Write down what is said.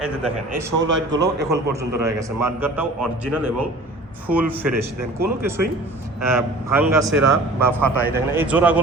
এই যে দেখেন, এই শো লাইটগুলো এখন পর্যন্ত রয়ে গেছে। মাডগার্ডটাও অরিজিনাল এবং ফুল ফ্রেশ। দেখেন কোনো কিছুই ভাঙ্গা সেরা বা ফাটাই। দেখেন এই জোড়াগুলো।